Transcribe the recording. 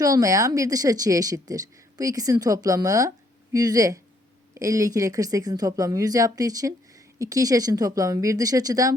Olmayan bir dış açıya eşittir. Bu ikisinin toplamı 100'e, 52 ile 48'in toplamı 100 yaptığı için iki iç açının toplamı bir dış açıdan.